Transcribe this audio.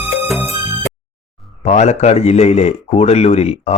പാലക്കാട് ജില്ലയിലെ കൂടല്ലൂരിൽ